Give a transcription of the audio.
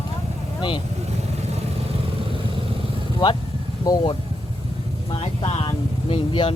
นี่ วัดโบสถ์ ไม้ตาลหนึ่งเดียว